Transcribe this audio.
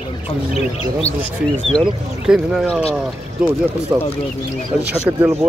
800 درهم بالقفيز ديالو. كاين هنايا الدود ياك مصطفى؟ هادي شحال كدير؟